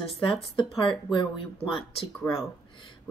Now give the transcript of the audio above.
That's the part where we want to grow.